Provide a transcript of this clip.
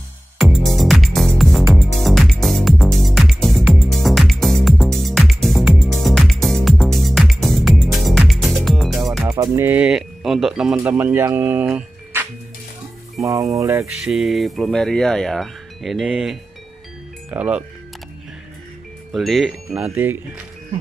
Kawan Hafam ini untuk teman-teman yang mau ngoleksi plumeria ya. Ini kalau beli nanti.